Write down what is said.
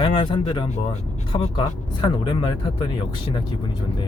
다양한 산들을 한번 타볼까? 산 오랜만에 탔더니 역시나 기분이 좋네요.